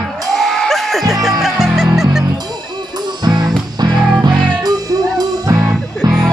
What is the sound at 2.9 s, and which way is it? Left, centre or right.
Music, right.